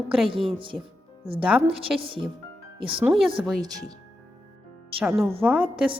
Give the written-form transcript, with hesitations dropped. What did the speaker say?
Українців з давних часів існує звичай шанувати.